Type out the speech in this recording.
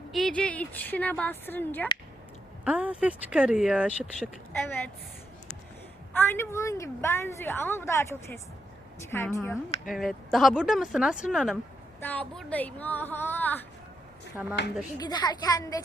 İyice içine bastırınca. Aa, ses çıkarıyor şık şık. Evet. Aynı bunun gibi benziyor ama bu daha çok ses çıkartıyor. Hı hı, evet. Daha burada mısın Asrın Hanım? Daha buradayım. Oha. Tamamdır. Giderken de.